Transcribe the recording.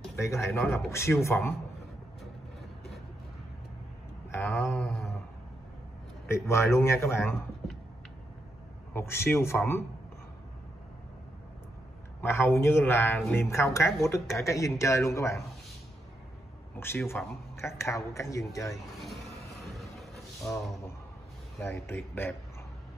Đây có thể nói là một siêu phẩm. Đó, tuyệt vời luôn nha các bạn. Một siêu phẩm mà hầu như là niềm khao khát của tất cả các dân chơi luôn các bạn. Một siêu phẩm khát khao của các dân chơi. Oh, này tuyệt đẹp.